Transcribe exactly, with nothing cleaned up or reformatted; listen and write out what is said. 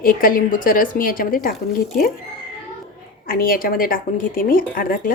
एका लिंबूचा रस मी याच्यामध्ये टाकून घेते आणि याच्यामध्ये टाकून घेते मी अर्धा ग्लास.